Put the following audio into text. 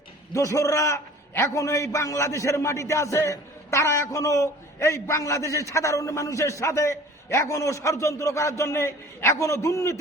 দোসররা এখনো এই বাংলাদেশের মাটিতে আছে। তারা এখনো এই বাংলাদেশের সাধারণ মানুষের সাথে এখনো ষড়যন্ত্র করার জন্য এখনো দুর্নীতি।